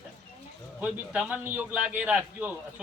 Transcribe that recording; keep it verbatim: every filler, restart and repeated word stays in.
કોઈ બી તમને યોગ લાગે એ રાખજો.